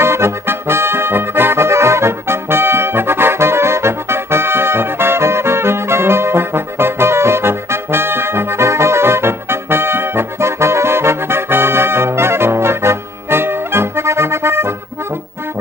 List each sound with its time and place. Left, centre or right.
0.0 s brass instrument: right